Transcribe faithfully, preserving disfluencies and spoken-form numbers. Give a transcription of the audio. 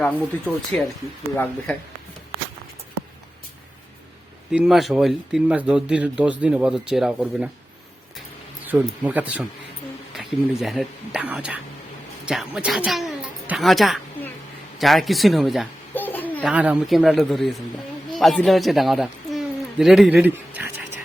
রাগমতি চলছে আর কি, রাগ দেখায়। তিন মাস হইল, তিন মাস দশ দিন দশ দিন অবাদ হচ্ছে, এরা করবে না। শোন, মোর কাছে শোন, কাকিমুনি যায় না, ডাঙাও যা, যা যা যা, ডাঙা যা, যা, কিছুই হবে, যা ডাঙা, আমি ক্যামেরাটা ধরে গেছে, যা পাঁচ দিন হচ্ছে ডাঙাটা। রেডি রেডি, যা যা যা।